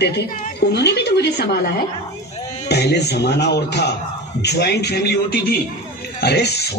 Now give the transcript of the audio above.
थे, उन्होंने भी तो मुझे संभाला है। पहले जमाना और था, ज्वाइंट फैमिली होती थी। अरे।